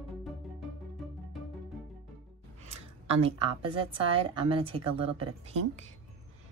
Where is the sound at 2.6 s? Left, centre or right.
Centre.